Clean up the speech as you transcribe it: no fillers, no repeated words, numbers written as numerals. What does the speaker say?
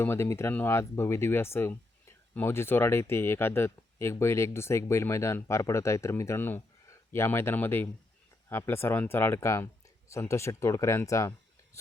मध्ये मित्रांनो, आज भव्यदिव्य असं मौजे चोराडे येथे एक आदत एक बैल एक दुसरा एक बैल मैदान पार पडत आहे. तर मित्रांनो, या मैदानामध्ये आपल्या सर्वांचा लाडका संतोष शेठ तोडकर यांचा.